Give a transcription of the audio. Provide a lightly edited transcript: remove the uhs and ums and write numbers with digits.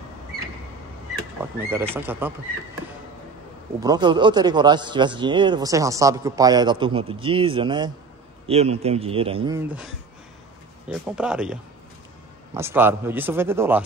Olha que interessante a tampa. O Bronco, eu teria coragem se tivesse dinheiro. Você já sabe que o pai é da turma do diesel, né? Eu não tenho dinheiro ainda. Eu compraria. Mas claro, eu disse o vendedor lá.